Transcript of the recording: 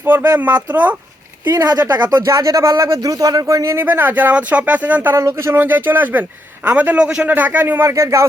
পড়বে মাত্র 3000 টাকা। তো যার যেটা ভালো লাগবে দ্রুত অর্ডার করে নিয়ে নেবেন। আর যারা আমাদের শপে আসতে চান তারা লোকেশন অনুযায়ী চলে আসবেন। আমাদের লোকেশনটা ঢাকা নিউ মার্কেট গাউস।